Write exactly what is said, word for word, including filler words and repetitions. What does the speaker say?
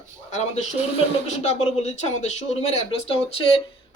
আর আমাদের শোরুমের লোকেশনটা আবারও বলে দিচ্ছি, আমাদের শোরুমের অ্যাড্রেসটা হচ্ছে।